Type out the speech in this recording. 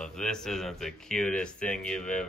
If this isn't the cutest thing you've ever